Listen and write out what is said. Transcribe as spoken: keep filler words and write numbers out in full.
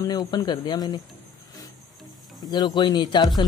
हमने ओपन कर दिया मैंने। चलो कोई नहीं, चार सौ।